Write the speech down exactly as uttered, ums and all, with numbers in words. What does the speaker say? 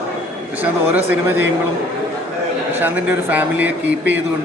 കൃഷാന്ത് ഓരോ സിനിമ ചെയ്യുമ്പോഴും കൃഷാന്തിന്റെ ഒരു ഫാമിലിയെ കീപ്പ് ചെയ്തുകൊണ്ട്.